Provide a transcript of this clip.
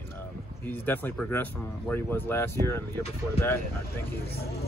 He's definitely progressed from where he was last year and the year before that, and I think he's